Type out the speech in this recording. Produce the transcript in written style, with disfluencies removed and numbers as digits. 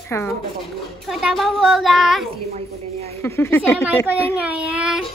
हाँ। छोटा बाबू होगा। इसलिए माई को लेने आए। इसलिए माई को लेने आए हैं।